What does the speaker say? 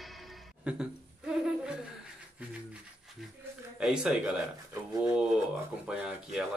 É isso aí, galera. Eu vou acompanhar aqui ela.